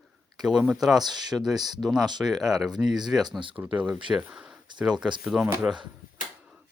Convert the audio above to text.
Кілометраж ще десь до нашої ери. В неизвестность крутили взагалі. Стрілка спідометра.